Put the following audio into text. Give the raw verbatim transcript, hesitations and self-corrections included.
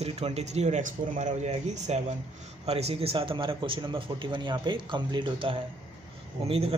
Three twenty three और x four हमारा हो जाएगी सेवन। और इसी के साथ हमारा question number forty one यहाँ पे कंप्लीट होता है। उम्मीद।